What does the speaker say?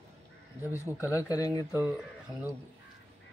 जब इसको कलर करेंगे तो हम लोग।